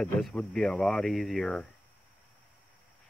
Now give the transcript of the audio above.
This would be a lot easier.